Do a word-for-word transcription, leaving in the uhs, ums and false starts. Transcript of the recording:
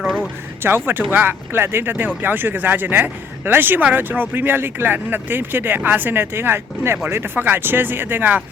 တော်တို့ဂျောင်းဖတ်တူကကလပ်အသင်းတစ်သင်းကိုပြောင်းရွှေ့ကစားခြင်းနဲ့လက်ရှိမှာတော့ကျွန်တော် Premier League ကလပ်နှစ်သင်းဖြစ်တဲ့ Arsenal အသင်းကနဲ့ပေါ့လေတစ်ဖက်က Chelsea အသင်းက။